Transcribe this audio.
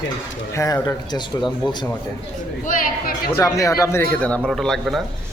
হ্যাঁ, ওটা চেঞ্জ করে দেন, বলছে আমাকে। ওটা আপনি রেখে দেন, আমার ওটা লাগবে না।